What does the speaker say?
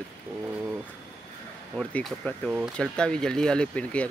तो और थी कपड़ा तो चलता भी जल्दी वाले पहन के।